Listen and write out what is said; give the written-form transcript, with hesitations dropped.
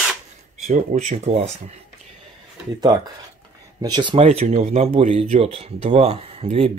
Все очень классно. Итак, значит, смотрите, у него в наборе идет две